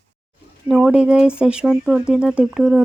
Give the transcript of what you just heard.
ನೋಡಿ ಗೈಸ್, ಯಶವಂತಪುರದಿಂದ ತಿಪಟೂರು.